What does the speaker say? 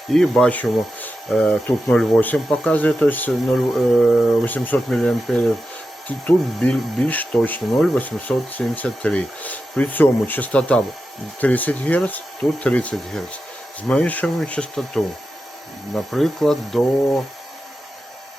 І бачимо, тут 0,8 показує, тобто 0, 800 мА. Тут більш точно 0,873. При цьому частота 30 Гц, тут 30 Гц. Зменшуємо частоту, наприклад, до.